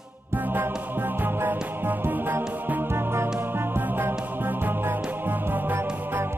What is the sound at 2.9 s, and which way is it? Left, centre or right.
Music, right.